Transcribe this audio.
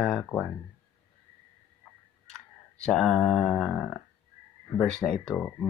Kwan, sa verse na ito.